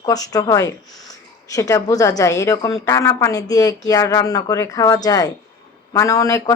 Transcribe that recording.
কষ্ট হয় সেটা বোঝা যায়। এরকম টানা পানি দিয়ে কি আর রান্না করে খাওয়া যায়? মানে অনেক।